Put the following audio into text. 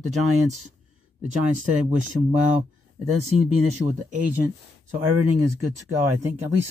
The Giants today wish him well. It doesn't seem to be an issue with the agent, so everything is good to go. I think, at least.